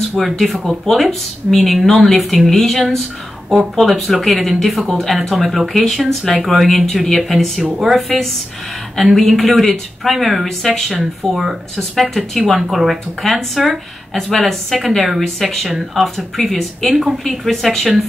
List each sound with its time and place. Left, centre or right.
0.2 s speech: centre
9.0 s speech: centre
10.9 s speech: centre
11.9 s speech: centre